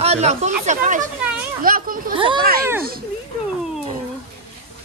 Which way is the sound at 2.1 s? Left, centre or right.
Centre.